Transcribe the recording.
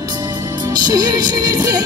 咫尺天。